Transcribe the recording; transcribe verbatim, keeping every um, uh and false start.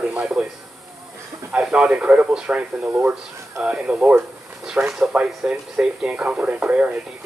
In my place. I found incredible strength in the Lord's, uh, in the Lord, strength to fight sin, safety and comfort in prayer, and a deep